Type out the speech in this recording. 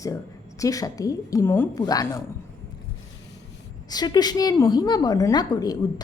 চেষতে ইমং পুরাণ। শ্রীকৃষ্ণের মহিমা বর্ণনা করে।